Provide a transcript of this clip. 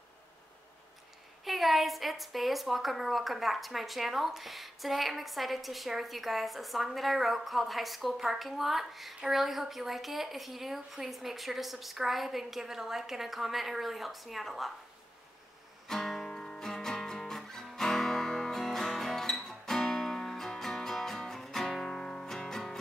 Hey guys, it's Baze. Welcome or welcome back to my channel. Today I'm excited to share with you guys a song that I wrote called High School Parking Lot. I really hope you like it. If you do, please make sure to subscribe and give it a like and a comment. It really helps me out a lot.